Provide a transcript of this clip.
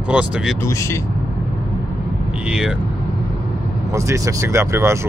Просто ведущий. И вот здесь я всегда привожу.